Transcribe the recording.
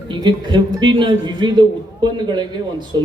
ಈಗ ಕಬ್ಬಿನ ವಿವಿಧ ಉತ್ಪನ್ನಗಳಿಗೆ ಒಂದು ಸ್ವಲ್ಪ.